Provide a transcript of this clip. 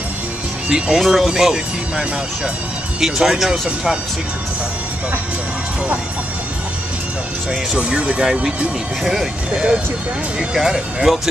The owner of the boat. Told me to keep my mouth shut. He told I know some top secrets about this boat, so he's told me don't say anything. So you're the guy we do need to know. Yeah. You got it. Man. Well,